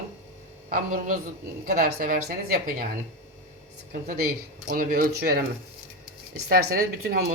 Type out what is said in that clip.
Hamurumuzu ne kadar severseniz yapın yani. Sıkıntı değil. Onu bir ölçü veremem. İsterseniz bütün hamur.